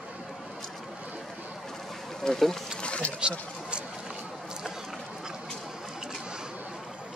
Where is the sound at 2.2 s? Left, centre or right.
Centre.